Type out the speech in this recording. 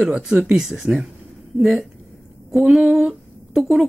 ルは2ピースですね。で、このところ。